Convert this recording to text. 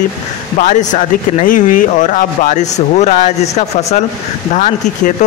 बारिश अधिक नहीं हुई और अब बारिश हो रहा है, जिसका फसल धान की खेतों।